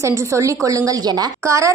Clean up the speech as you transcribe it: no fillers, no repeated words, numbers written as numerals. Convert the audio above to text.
சென்று சொல்லிக் கொள்ளுங்கள் என.